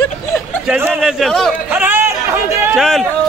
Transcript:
चल चल चल चल। हर हर महादेव। चल।